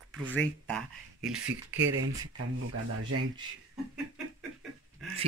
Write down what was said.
Aproveitar. Ele fica querendo ficar no lugar da gente.